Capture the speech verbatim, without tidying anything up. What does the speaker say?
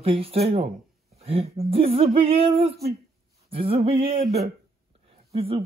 Be still. This will be interesting. This will be end. This will.